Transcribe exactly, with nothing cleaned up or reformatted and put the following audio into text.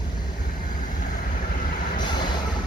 (no speech)